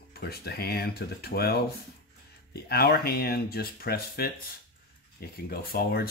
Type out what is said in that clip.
Push the hand to the 12. The hour hand just press fits. It can go forward.